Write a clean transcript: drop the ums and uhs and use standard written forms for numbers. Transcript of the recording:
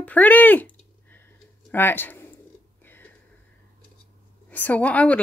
Pretty! Right. So what I would